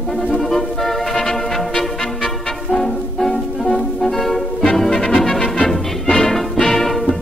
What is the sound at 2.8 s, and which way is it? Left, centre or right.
Music, centre.